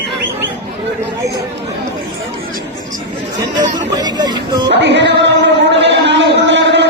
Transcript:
15వ రౌండ్ 3400 అడుగులు.